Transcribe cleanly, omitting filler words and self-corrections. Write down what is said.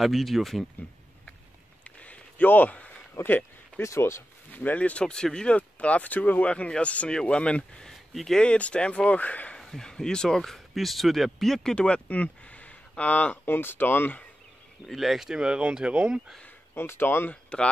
Ein Video finden. Ja, okay, wisst ihr was? Weil jetzt habt ihr wieder brav zuhören müssen, ihr Armen. Ich gehe jetzt einfach, ich sag, bis zu der Birke dort und dann, ich leuchte immer rundherum und dann drehe